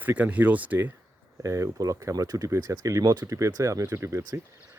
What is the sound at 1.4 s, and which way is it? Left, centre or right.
Speech, right.